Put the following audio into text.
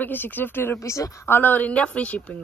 650 rupees, all over India free shipping.